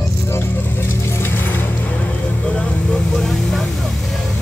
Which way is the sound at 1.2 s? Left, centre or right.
Left.